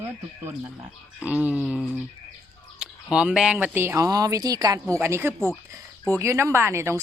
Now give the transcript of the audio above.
ดทุกต้นนั่นล่ะ หอมแบงบติอ๋อ วิธีการปลูกอันนี้คือปลูกอยู่น้ำบานเนี่ยต้อง